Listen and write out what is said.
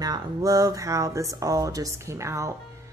I love how this all just came out.